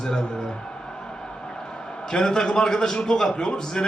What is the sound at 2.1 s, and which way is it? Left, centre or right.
A man's voice, left.